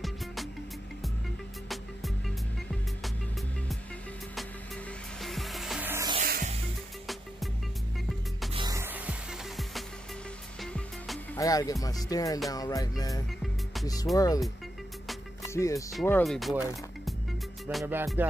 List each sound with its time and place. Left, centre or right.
1.7 s music: centre
5.2 s music: centre
6.2 s music: right
8.5 s music: centre
11.3 s speech: centre
15.4 s music: centre
15.9 s speech: centre
17.6 s music: centre